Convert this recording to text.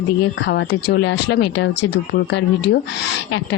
দিকে খাওয়াতে চলে আসলাম। এটা হচ্ছে দুপুরকার ভিডিও। একটা।